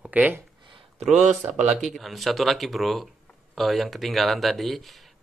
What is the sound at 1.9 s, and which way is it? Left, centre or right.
Speech, centre.